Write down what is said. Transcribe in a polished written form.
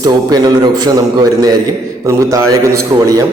Stop ചെയ്യാനുള്ളൊരു option നമുക്ക് വരുന്നതായിരിക്കും. അപ്പോൾ നമുക്ക് താഴേക്കൊന്ന് സ്ക്രോൾ ചെയ്യാം.